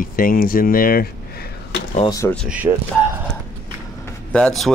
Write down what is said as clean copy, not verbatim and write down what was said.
Things in there, all sorts of shit. That's what.